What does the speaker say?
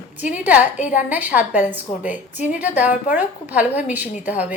চিনিটা এই রান্নায় স্বাদ ব্যালেন্স করবে। চিনিটা দেওয়ার পরেও খুব ভালোভাবে মিশিয়ে নিতে হবে।